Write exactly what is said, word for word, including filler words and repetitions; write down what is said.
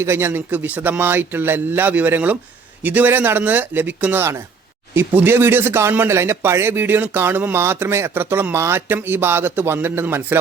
കഴിഞ്ഞാൽ നിങ്ങൾക്ക് വിശദമായിട്ടുള്ള എല്ലാ വിവരങ്ങളും ഇതുവരെ നടന്ന് ലഭിക്കുന്നതാണ്. ഈ പുതിയ വീഡിയോസ് കാണുമ്പോണ്ടല്ലോ, അതിന്റെ പഴയ വീഡിയോകളും കാണുമ്പോൾ മാത്രമേ എത്രത്തോളം മാറ്റം ഈ ഭാഗത്ത് വന്നിട്ടുണ്ടെന്ന് മനസ്സിലാവൂ.